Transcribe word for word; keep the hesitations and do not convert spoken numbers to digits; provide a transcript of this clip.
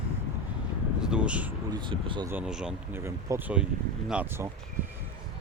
Wzdłuż ulicy posadzono rząd. Nie wiem po co i na co.